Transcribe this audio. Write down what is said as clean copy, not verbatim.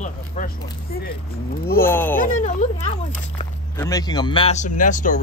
Look, a fresh one. Sick. Whoa. No, no, no, look at that one. They're making a massive nest over